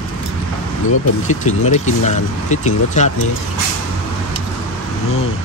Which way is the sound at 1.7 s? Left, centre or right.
Centre.